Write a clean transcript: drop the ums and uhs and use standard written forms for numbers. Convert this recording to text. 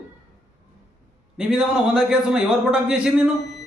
నీ మీద ఉన్న 100 కేసులు ఎవరు ప్రొటెక్ట్ చేసింది నిన్ను?